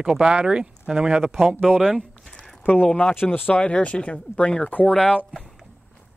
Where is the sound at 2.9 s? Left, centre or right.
Centre.